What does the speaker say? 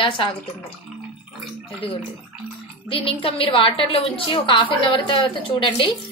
ఇలా సాగుతుంది. ఇదిగోండి, దీన్ని ఇంకా మీరు వాటర్లో ఉంచి ఒక half an hour తర్వాత చూడండి.